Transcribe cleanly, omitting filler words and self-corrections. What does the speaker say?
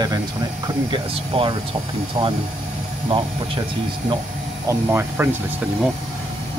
Vent on it. Couldn't get a Spira top in time, and Mark Bocchetti's not on my friends list anymore.